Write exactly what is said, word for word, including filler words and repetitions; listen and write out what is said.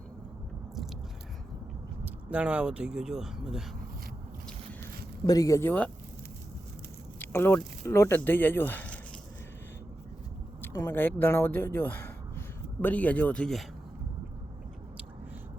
દાણો આવો થઈ ગયો, જો બધા બરી ગયા જેવા, લોટ લોટ જ થઈ જાય. જો આમાં કાંઈ એક દાણો વધ્યો, જો બરી ગયા જેવો થઈ જાય.